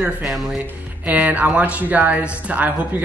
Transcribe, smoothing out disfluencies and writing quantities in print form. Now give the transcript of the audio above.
Family, and I want you guys to, I hope you